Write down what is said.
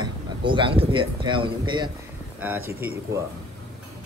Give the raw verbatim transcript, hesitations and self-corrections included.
Cố gắng thực hiện theo những cái à, chỉ thị của.